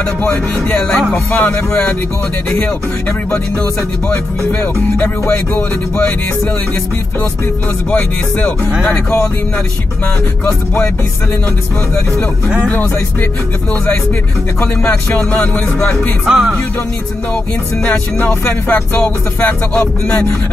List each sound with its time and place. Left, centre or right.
0.2 s music: left
4.1 s music: left
7.9 s music: left
15.0 s music: left
16.3 s music: centre
18.3 s music: left